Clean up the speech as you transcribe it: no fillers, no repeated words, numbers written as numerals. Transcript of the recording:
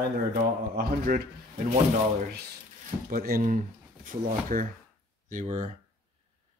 They're $101, but in Foot Locker they were